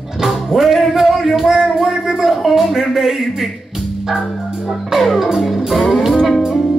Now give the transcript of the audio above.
Well, you know you went away from the home, baby.